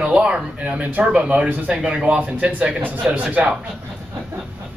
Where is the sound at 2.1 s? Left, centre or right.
Right.